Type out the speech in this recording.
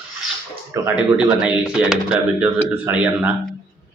একটু কাটি কুটি বানাই লিছি আর পুরা ভিডিও ভিডিও ছাড়িয়ার না।